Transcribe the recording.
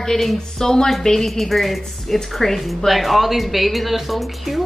Getting so much baby fever, it's crazy. But like all these babies are so cute.